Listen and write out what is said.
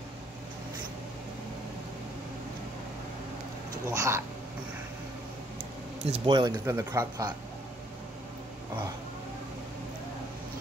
It's a little hot. It's boiling. It's been in the crock pot. Oh.